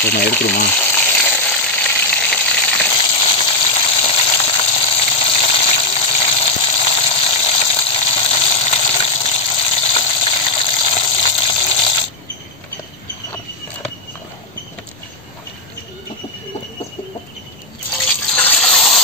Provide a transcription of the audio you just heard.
போமா, எடுத்துருமா.